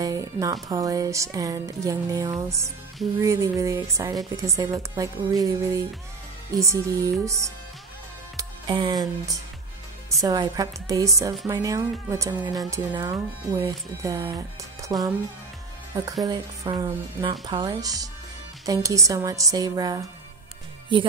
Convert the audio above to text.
Not Polish and Young Nails. Really, really excited because they look like really, really easy to use. And so I prepped the base of my nail, which I'm gonna do now with that plum acrylic from Not Polish. Thank you so much, Sabra. You